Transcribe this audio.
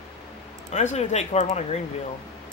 Honestly, we take Carvana Greenville.